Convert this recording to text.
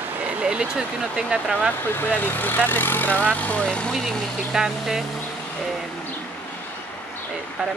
El hecho de que uno tenga trabajo y pueda disfrutar de su trabajo es muy dignificante. Para